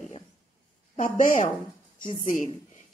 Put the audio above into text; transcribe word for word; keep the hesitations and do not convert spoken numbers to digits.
Babel, diz ele,